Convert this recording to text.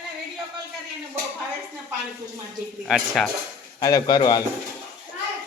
Video call કરી અને બહુ ભાવે છે ને પાણીપુરીમાં દીકરી. અચ્છા, હા તો કરો, હાલો.